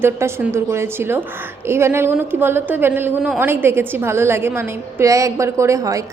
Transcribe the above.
ভিতরটা সুন্দর করেছিল। এই প্যান্ডেলগুলো কি বলতো, প্যান্ডেলগুলো অনেক দেখেছি, ভালো লাগে, মানে প্রায় একবার করে হয়।